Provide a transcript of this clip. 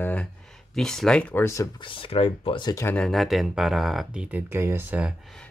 Please like or subscribe po sa channel natin para updated kayo sa